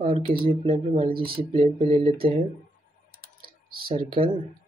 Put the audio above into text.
और किसी प्लेन पे, मान लीजिए इसी प्लेन पे ले लेते हैं सर्कल।